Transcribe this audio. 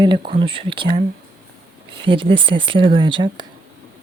Ile konuşurken Feride seslere doyacak.